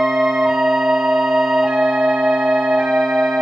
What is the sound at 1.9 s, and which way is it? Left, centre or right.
Music, centre.